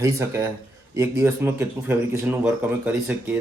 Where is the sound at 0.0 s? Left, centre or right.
Centre.